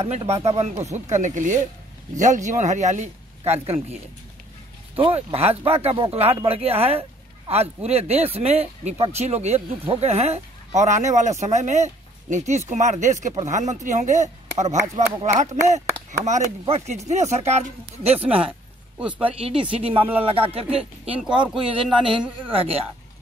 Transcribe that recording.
वातावरण को शुद्ध करने के लिए जल जीवन हरियाली कार्यक्रम किए। तो भाजपा का बौखलाहट बढ़ गया है। आज पूरे देश में विपक्षी लोग एकजुट हो गए हैं और आने वाले समय में नीतीश कुमार देश के प्रधानमंत्री होंगे और भाजपा बौखलाहट में हमारे विपक्ष की जितनी सरकार देश में है उस पर ईडी सीडी मामला लगा करके इनको और कोई एजेंडा नहीं रह गया।